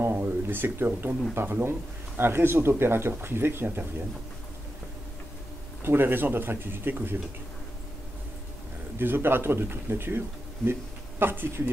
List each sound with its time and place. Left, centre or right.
0.1 s a sound: right
1.3 s speech: right
5.9 s speech: right
8.9 s speech: right